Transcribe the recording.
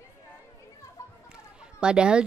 Padahal.